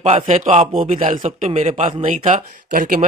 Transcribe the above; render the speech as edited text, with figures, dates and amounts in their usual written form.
पास है तो आप वो भी डाल सकते हो, मेरे पास नहीं था करके मैं।